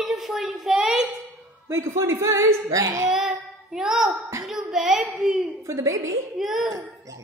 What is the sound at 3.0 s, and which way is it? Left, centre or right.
Child singing, centre.